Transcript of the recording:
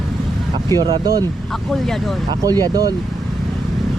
Acuradon. Akulyadon. Akolyadon.